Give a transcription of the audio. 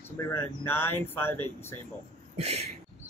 Somebody ran a 9.58 Usain Bolt.